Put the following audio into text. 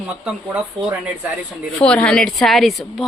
మొత్తం కూడా 400 శారీస్ అండి ఈరోజు. 400 శారీస్.